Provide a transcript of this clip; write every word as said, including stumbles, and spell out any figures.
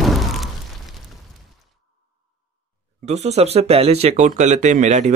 दोस्तों सबसे पहले चेकआउट कर लेते हैं मेरा डिवाइस।